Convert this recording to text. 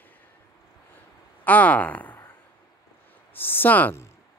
二、三。